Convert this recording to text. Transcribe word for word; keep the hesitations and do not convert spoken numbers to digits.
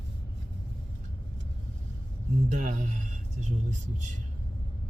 Да, тяжелый случай.